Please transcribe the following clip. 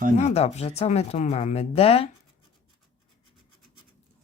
No dobrze, co my tu mamy? D.